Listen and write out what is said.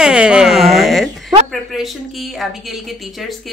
Preparation की Abigail के teachers के।